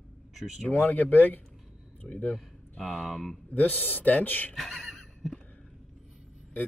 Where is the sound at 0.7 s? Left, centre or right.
Left.